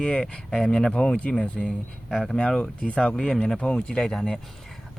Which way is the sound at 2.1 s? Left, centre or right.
Centre.